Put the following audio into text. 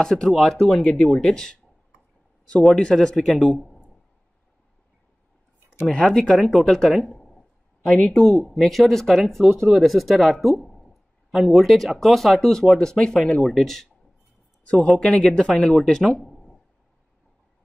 Pass it through R2 and get the voltage. So what do you suggest we can do? I mean, I have the current, total current. I need to make sure this current flows through a resistor R2, and voltage across R2 is what is my final voltage. So how can I get the final voltage now?